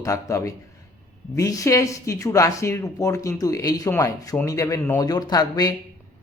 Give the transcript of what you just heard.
থাকতে হবে। বিশেষ কিছু রাশির উপর কিন্তু এই সময় শনিদেবের নজর থাকবে।